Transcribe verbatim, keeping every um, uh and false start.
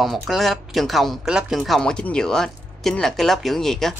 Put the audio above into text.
Còn một cái lớp chân không, cái lớp chân không ở chính giữa chính là cái lớp giữ nhiệt á.